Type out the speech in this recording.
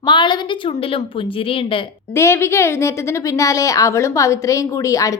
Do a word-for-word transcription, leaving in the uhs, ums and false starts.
മാളുവിന്റെ ചുണ്ടിലും പുഞ്ചിരിയുണ്ട്. ദേവിക എഴുന്നേറ്റതിനു പിന്നാലെ അവളും പവിത്രയും കൂടി.